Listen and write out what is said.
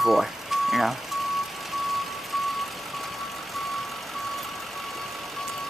For, you know.